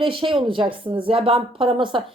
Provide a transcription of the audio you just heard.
şey olacaksınız ya ben parama.